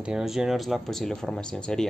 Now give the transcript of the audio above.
Argentinos Juniors, la posible formación sería: